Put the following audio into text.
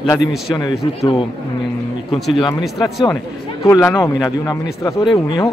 La dimissione di tutto il consiglio d'amministrazione con la nomina di un amministratore unico.